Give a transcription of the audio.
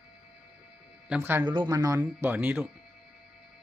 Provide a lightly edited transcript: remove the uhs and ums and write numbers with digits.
รำคาญก็ลุกมานอนเบาะนี้ลูก